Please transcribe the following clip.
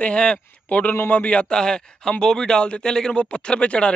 हैं, पाउडर नुमा भी आता है, हम वो भी डाल देते हैं, लेकिन वो पत्थर पे चढ़ा।